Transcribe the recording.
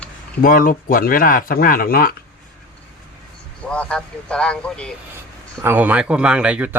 บ่รบกวนเวลาทำงานหรอกเนาะ บ่ครับ อยู่ตารางพอดี เอา หมายความว่าจั่งใดอยู่ต